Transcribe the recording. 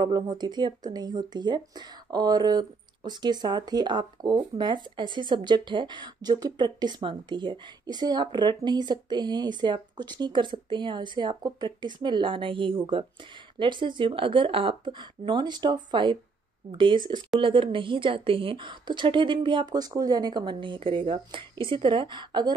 Problem होती थी, अब तो नहीं होती है। और उसके साथ ही आपको मैथ्स ऐसी सब्जेक्ट है जो कि प्रैक्टिस मांगती है। इसे आप रट नहीं सकते हैं, इसे आप कुछ नहीं कर सकते हैं, इसे आपको प्रैक्टिस में लाना ही होगा। Let's assume अगर आप non stop 5 days school अगर नहीं जाते हैं तो छठे दिन भी आपको स्कूल जाने का मन नहीं करेगा। इसी तरह अगर